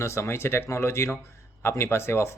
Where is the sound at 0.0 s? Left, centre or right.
Left.